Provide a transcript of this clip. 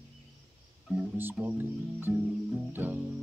It was spoken to the dog.